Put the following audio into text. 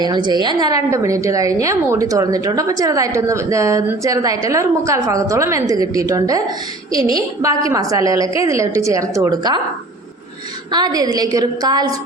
ചെയ്യാം. ഞാൻ 2 മിനിറ്റ് കഴിഞ്ഞ് മൂടി തുറന്നിട്ടുണ്ട്. അപ്പോൾ ചെറുതായിട്ടല്ല ഒരു മുക്കാൽ ഭാഗത്തോളം വെന്ത് കിട്ടിയിട്ടുണ്ട്. ഇനി ബാക്കി മസാലകളൊക്കെ ഇതിലോട്ട് ചേർത്ത് കൊടുക്കാം. ആദ്യം ഇതിലേക്ക് ഒരു 1/4